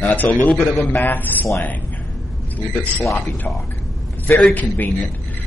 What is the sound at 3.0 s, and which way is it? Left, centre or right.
Speech, centre.